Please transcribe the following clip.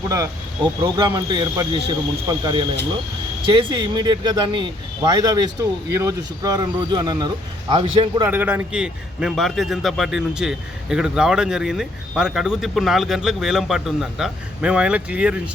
కూడా ఓ ప్రోగ్రామ్ అంటూ ఏర్పాటు చేశారు మున్సిపల్ కార్యాలయంలో. చేసి ఇమీడియట్గా దాన్ని వాయిదా వేస్తూ ఈరోజు శుక్రవారం రోజు అని అన్నారు. ఆ విషయం కూడా అడగడానికి మేము భారతీయ జనతా పార్టీ నుంచి ఇక్కడికి రావడం జరిగింది. వారికి అడుగుతే ఇప్పుడు 4 గంటలకు వేలం పాట ఉందంట. మేము ఆయన క్లియర్.